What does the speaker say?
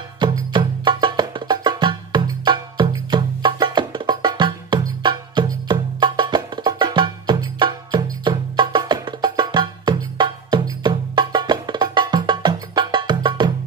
(no speech)